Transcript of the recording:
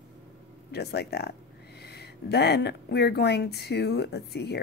Just like that. Then we're going to, let's see here.